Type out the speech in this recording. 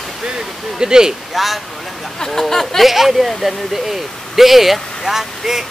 Gede. Gede. Ya, boleh enggak? Oh, DE dia, Daniel DE. DE ya? Ya, DE.